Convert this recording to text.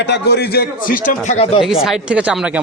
Category যে system থাকা দরকার। দেখি সাইড থেকে চামড়া কেমন।